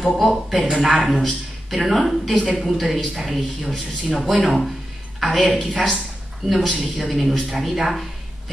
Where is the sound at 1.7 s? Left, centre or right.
Centre.